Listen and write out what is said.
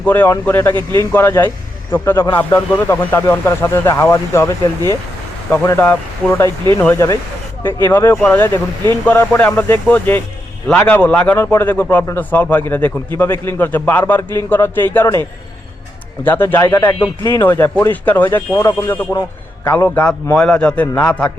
করে অন করে এটাকে ক্লিন করা যায়। চোখটা যখন আপ ডাউন করবে তখন চাবি অন করার সাথে সাথে হাওয়া দিতে হবে তেল দিয়ে, তখন এটা পুরোটাই ক্লিন হয়ে যাবে। তো এভাবেও করা যায়। দেখুন ক্লিন করার পরে আমরা দেখব যে লাগানোর পরে দেখবো প্রবলেমটা সলভ হয় কিনা। দেখুন কীভাবে ক্লিন করা হচ্ছে, বারবার ক্লিন করা হচ্ছে এই কারণে যাতে জায়গাটা একদম ক্লিন হয়ে যায়, পরিষ্কার হয়ে যায়, কোনো রকম যাতে কোনো কালো গাদ ময়লা যাতে না থাকে।